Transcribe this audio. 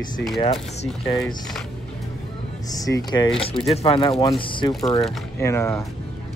Yep, C case. C case. We did find that one super in a